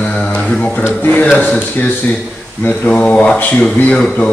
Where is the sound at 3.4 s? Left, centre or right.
Left.